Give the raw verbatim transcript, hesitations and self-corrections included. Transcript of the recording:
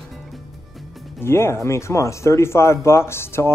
Yeah, I mean, come on, thirty-five bucks to